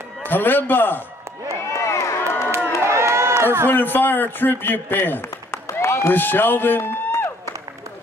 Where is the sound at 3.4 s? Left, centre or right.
Right.